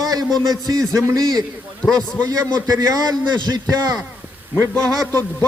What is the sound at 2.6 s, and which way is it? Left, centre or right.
Speech, right.